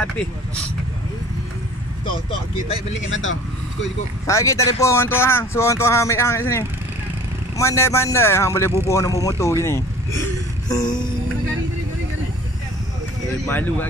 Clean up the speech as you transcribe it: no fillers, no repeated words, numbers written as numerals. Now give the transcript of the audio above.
Habis. Stop, stop. Okey, tarik balik mata. Cukup, cukup. Saya lagi telefon orang tua hang, suruh orang tua hang ambil hang kat sini. Mandai-mandai hang boleh bubuh nombor motor gini. Malu.